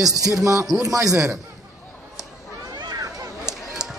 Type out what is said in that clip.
Jest firma Wood-Mizer.